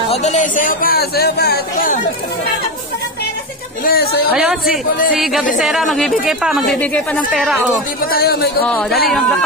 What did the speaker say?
O, dali, sayo pa, sayo pa, ito pa. Dali, sayo. Ayun, si Gabisera magbibigay pa ng pera, oh. Hindi pa tayo, may Oh, dali, magpa.